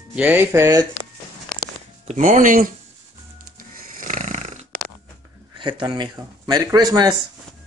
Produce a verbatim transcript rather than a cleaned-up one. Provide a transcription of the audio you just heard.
Japheth. Good morning. Jetón, mijo. Merry Christmas.